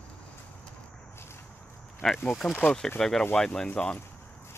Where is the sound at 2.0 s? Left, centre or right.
Centre.